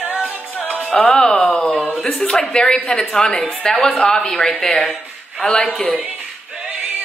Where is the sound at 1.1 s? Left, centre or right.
Centre.